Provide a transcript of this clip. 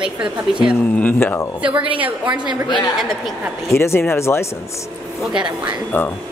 Make for the puppy too. No. So we're getting an orange Lamborghini and the pink puppy. He doesn't even have his license. We'll get him one. Oh.